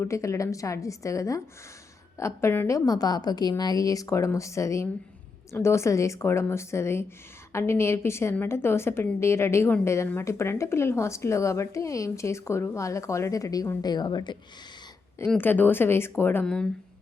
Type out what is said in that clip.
డ్యూటీకి వెళ్ళడం స్టార్ట్ చేస్తుంది కదా, అప్పటి నుండి మా పాపకి మ్యాగీ చేసుకోవడం వస్తుంది, దోశలు చేసుకోవడం వస్తుంది, అన్నీ నేర్పించేది అనమాట. దోశ పిండి రెడీగా ఉండేది అనమాట. ఇప్పుడంటే పిల్లలు హాస్టల్లో కాబట్టి ఏం చేసుకోరు, వాళ్ళకి ఆల్రెడీ రెడీగా ఉంటాయి కాబట్టి. ఇంకా దోశ వేసుకోవడము.